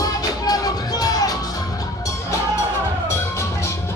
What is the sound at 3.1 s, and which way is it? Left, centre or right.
Music, left.